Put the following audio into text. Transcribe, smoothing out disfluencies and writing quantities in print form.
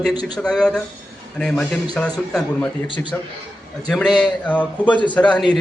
એક શિક્ષક આવ્યા હતા અને માધ્યમિક શાળા સુલતાનપુરમાંથી એક શિક્ષક, જેમણે ખૂબ જ સરાહનીય.